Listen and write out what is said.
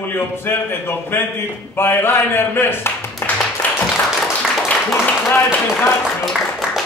Observed and documented by Rainer Mess, whose strides and actions.